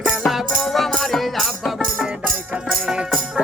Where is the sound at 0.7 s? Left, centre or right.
Centre.